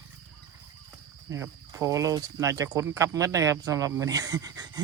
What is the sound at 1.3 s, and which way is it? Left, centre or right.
Speech, centre.